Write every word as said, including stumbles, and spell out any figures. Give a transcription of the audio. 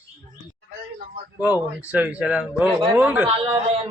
બહુ ઊંઘ છે વિશાલ, બહુ ઊંઘ.